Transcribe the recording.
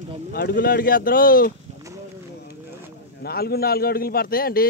అడుగులు అడిగేద్దరు. 4 4 అడుగులు పడతాయి అండి.